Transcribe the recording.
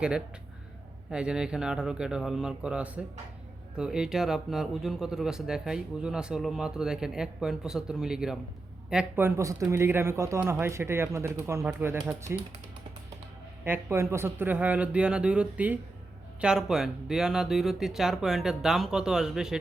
Carat. এই জন্য এখানে 18 ক্যারেটের হলমার্ক করা আছে। তো এইটার আপনার ওজন কতটুকু আছে দেখাই। ওজন আছে হলো মাত্র দেখেন 1.75 মিলিগ্রাম। 1.75 মিলিগ্রামে কত আনা হয় সেটাই আপনাদেরকে কনভার্ট করে দেখাচ্ছি। 1.75-এ হয় হলো 2 আনা 2 রত্তি 4 পয়েন্ট। 2 আনা 2 রত্তি 4 পয়েন্টের দাম কত আসবে?